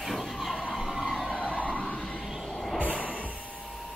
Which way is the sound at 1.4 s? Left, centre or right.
Right.